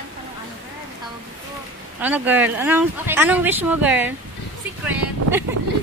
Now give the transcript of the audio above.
Ano girl, tawag dito? Ano girl? Anong wish mo, girl? Secret.